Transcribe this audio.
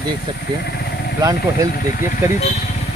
देख सकते हैं प्लांट को हेल्थ देखिए, करीब।